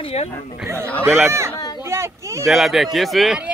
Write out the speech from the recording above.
De las de aquí, sí.